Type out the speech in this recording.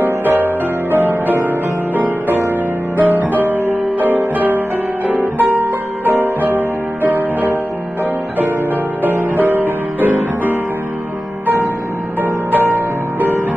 (no speech)